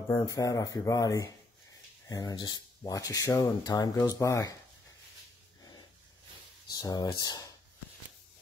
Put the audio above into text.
Burn fat off your body. And I just watch a show and time goes by. So it's